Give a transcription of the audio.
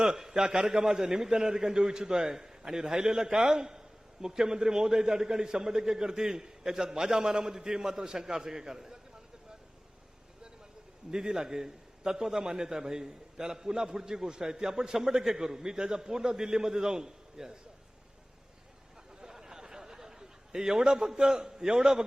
या कार्यक्रमाच्या निमित्ताने या ठिकाणी देऊ इच्छितो आहे. आणि राहिलेलं काम मुख्यमंत्री महोदय त्या ठिकाणी 100% करतील, याच्यात माझ्या मनामध्ये ती मात्र शंका असं काही कारण आहे. निधी लागेल, तत्वता मान्यता आहे भाई, त्याला पुन्हा पुढची गोष्ट आहे, ती आपण 100% करू. मी त्याच्या पूर्ण दिल्लीमध्ये जाऊन, येस, हे एवढं फक्त.